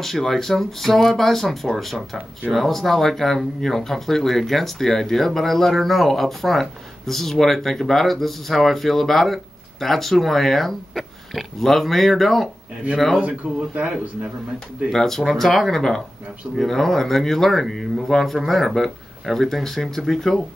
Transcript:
She likes them, so I buy some for her sometimes. You know, it's not like I'm, you know, completely against the idea, but I let her know up front, this is what I think about it, this is how I feel about it, that's who I am. Love me or don't. And if she wasn't cool with that, it was never meant to be. That's what I'm talking about. Absolutely. You know, and then you learn, you move on from there, but everything seemed to be cool.